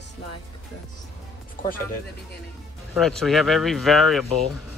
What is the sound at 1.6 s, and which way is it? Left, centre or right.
Speech, left.